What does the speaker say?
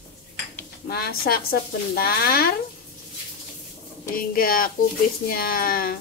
Masak sebentar hingga kubisnya.